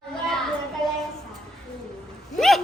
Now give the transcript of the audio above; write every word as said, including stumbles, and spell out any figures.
ว่าเหมือนแมลงสาบ